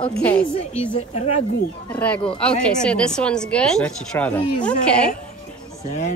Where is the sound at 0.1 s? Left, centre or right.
Centre.